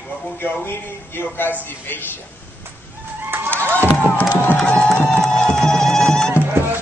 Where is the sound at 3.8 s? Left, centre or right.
Right.